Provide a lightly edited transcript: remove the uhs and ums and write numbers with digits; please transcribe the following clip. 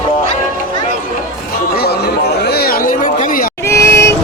Unlimited খাবি?